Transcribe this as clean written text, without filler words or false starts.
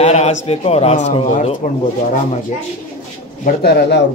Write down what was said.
ಯಾರು ಆರಿಸ್ಬೇಕೋ ಅವ್ರು ಆರಿಸ್ಕೊಬೋದು. ಆರಿಸ್ಕೊಳ್ಬೋದು ಆರಾಮಾಗಿ. ಬರ್ತಾರಲ್ಲ ಅವ್ರು.